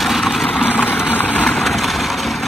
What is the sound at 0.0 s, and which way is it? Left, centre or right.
Vehicle, centre.